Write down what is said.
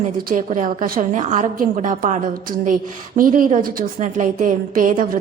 అనేది చేకూరే అవకాశాలు, ఆరోగ్యం కూడా పాడవుతుంది. మీరు ఈరోజు చూసినట్లయితే పేద